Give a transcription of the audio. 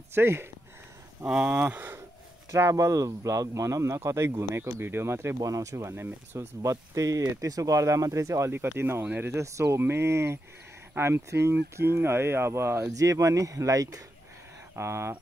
चाहिँ travel vlog भनौँ न, कतै घुमेको भिडियो मात्रै बनाउँछु भन्ने मेरो सोच। बट त्यसो गर्दा मात्रै चाहिँ अलिकति नहुने रहेछ। So I'm thinking है, अब जे पनि लाइक।